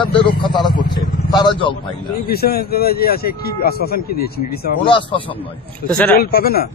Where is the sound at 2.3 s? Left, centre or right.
Left.